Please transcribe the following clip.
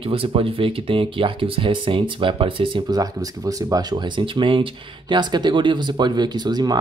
Que você pode ver que tem aqui arquivos recentes, vai aparecer sempre os arquivos que você baixou recentemente. Tem as categorias, você pode ver aqui suas imagens.